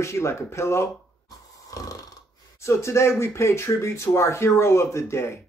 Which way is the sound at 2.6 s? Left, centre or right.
Left.